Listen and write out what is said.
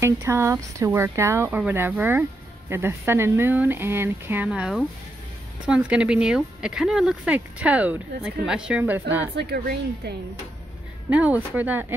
Tank tops to work out or whatever. Got the sun and moon and camo. This one's going to be new. It kind of looks like toad, like a mushroom, but it's not. It's like a rain thing. No, it's for that.